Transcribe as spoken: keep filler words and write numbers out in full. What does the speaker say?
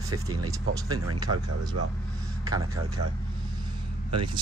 fifteen litre pots. I think they're in cocoa as well, can of cocoa. And you can